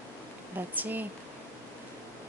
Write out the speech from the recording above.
그렇지.